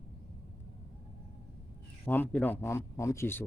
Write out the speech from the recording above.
หอมพี่น้อง หอม หอมขี้สูบ